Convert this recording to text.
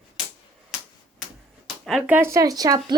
Arkadaşlar çaplı.